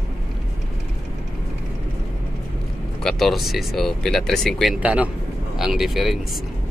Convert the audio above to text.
14, so pila 350 no ang difference.